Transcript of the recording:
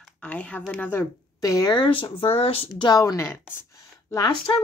I have another Bears vs. Donuts. Last time